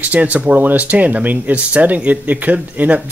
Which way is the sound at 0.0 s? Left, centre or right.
Right.